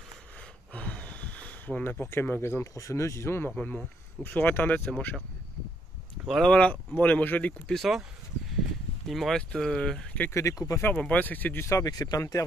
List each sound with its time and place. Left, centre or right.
0.4 s a sound: centre
2.0 s speech: left
2.6 s speech: left
3.4 s speech: centre
6.2 s speech: centre
6.5 s speech: centre
8.5 s a sound: centre
9.5 s speech: centre
10.3 s speech: left
10.8 s speech: centre
11.8 s speech: left